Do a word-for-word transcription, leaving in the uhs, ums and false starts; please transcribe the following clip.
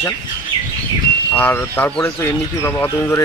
আর তারপরে তো এমনিতেই বাবা অতদিন ধরে।